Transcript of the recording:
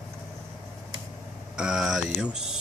Adios.